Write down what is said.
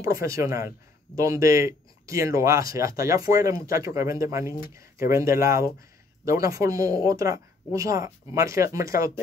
Profesional, donde quien lo hace, hasta allá afuera el muchacho que vende maní, que vende helado, de una forma u otra usa mercadotecnia.